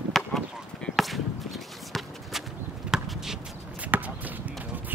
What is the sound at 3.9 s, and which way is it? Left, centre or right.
Basketball bounce, right.